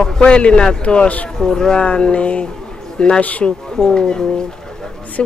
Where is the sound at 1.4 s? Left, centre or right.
Left.